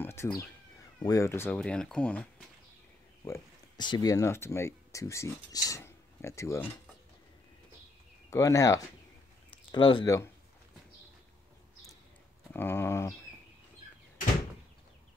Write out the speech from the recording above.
My two welders over there in the corner, but it should be enough to make two seats. Got two of them. Go in the house. Close the door.